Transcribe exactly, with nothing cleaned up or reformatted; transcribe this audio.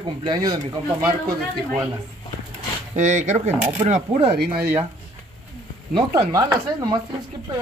Cumpleaños de mi compa Marcos de Tijuana. Eh, creo que no, pero una pura harina ya. No tan malas, eh, nomás tienes que pegar.